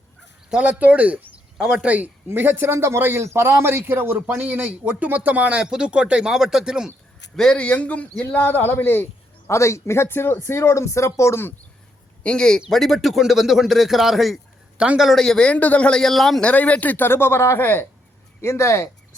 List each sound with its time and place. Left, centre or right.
0.5 s speech: right
1.9 s a man's voice: right
5.5 s speech: centre
7.3 s speech: centre; by 9.0 s left
9.5 s speech: left
12.2 s speech: centre
15.2 s speech: centre
15.5 s speech: left
15.9 s speech: centre
16.4 s speech: left
17.1 s speech: left
18.4 s speech: left